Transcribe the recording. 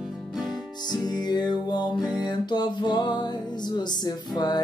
Se eu aumento a voz, você faz.